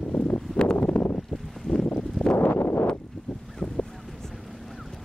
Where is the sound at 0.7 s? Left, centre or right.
Left.